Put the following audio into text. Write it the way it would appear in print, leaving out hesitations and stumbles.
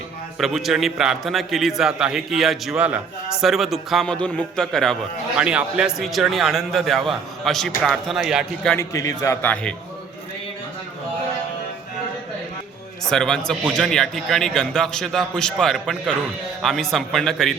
प्रभूचरणी प्रार्थना केली जात आहे की या जीवाला सर्व दुःखामधून मुक्त करावं आणि आपल्या श्रीचरणी आनंद द्यावा, अशी प्रार्थना या ठिकाणी केली जात आहे. सर्वांचं पूजन या ठिकाणी गंधाक्षदा पुष्प अर्पण करून आम्ही संपन्न करीत.